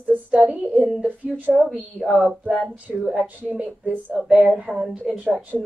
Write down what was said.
The study in the future, we plan to actually make this a bare hand interaction.